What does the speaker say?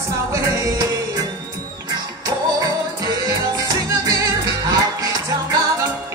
My way. Oh yeah, sing again. I'll be down by the.